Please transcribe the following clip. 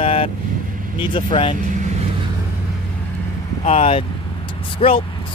Sad, needs a friend. Skrelp.